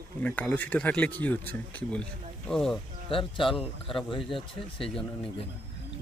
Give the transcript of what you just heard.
মানে কালো ছিটে থাকলে কি হচ্ছে, কি বলছে? ও তার চাল খারাপ হয়ে যাচ্ছে, সেই জন্য নেবে না।